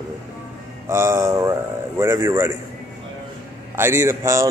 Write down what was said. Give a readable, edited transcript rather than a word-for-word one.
All right, whenever you're ready. I need a pound.